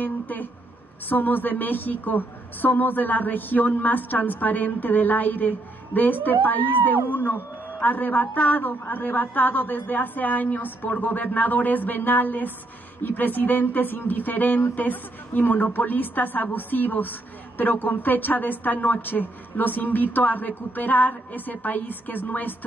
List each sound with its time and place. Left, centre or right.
0.0 s a woman's voice: left